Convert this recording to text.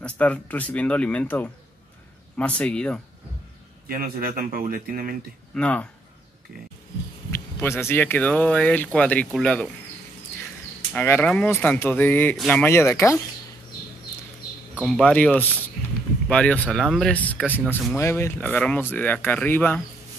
A estar recibiendo alimento más seguido. Ya no será tan paulatinamente. No. Okay. Pues así ya quedó el cuadriculado. Agarramos tanto de la malla de acá, con varios alambres, casi no se mueve. La agarramos de acá arriba.